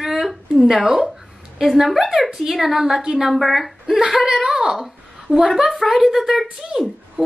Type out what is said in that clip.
No. Is number 13 an unlucky number? Not at all. What about Friday the 13th?